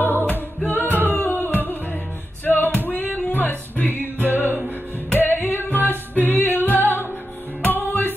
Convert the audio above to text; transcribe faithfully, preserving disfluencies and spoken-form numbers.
Good. So it must be love. Yeah, it must be love. Oh, it's